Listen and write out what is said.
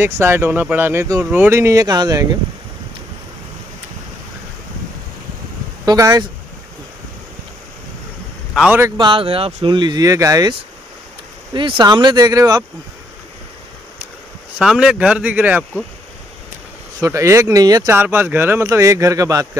एक साइड होना पड़ा, नहीं तो रोड ही नहीं है, कहाँ जाएंगे। तो गाइस और एक बात है, आप सुन लीजिए गाइस। ये सामने देख रहे हो आप, सामने एक घर दिख रहा है आपको, छोटा, एक नहीं है, 4-5 घर है, मतलब एक घर का बात कर।